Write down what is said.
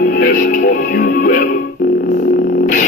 Has taught you well.